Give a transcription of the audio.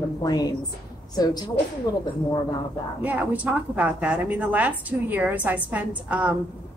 The planes. So tell us a little bit more about that. Yeah, we talk about that. I mean, the last 2 years I spent